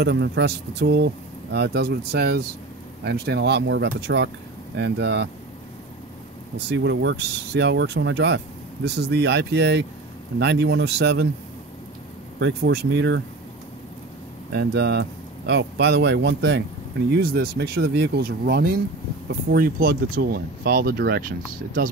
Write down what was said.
I'm impressed with the tool. It does what it says. I understand a lot more about the truck, and we'll see what it works, see how it works when I drive. This is the IPA 9107 BrakeForce meter. And oh, by the way, one thing. When you use this, make sure the vehicle is running before you plug the tool in. Follow the directions. It does